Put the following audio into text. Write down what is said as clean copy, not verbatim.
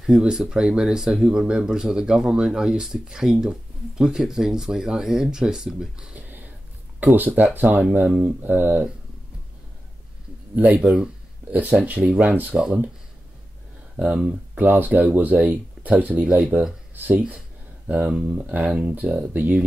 Who was the Prime Minister, who were members of the government. I used to kind of look at things like that. It interested me. Of course, at that time, Labour essentially ran Scotland. Glasgow was a totally Labour seat, and the